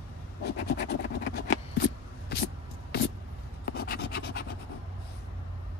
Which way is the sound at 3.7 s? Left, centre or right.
Left.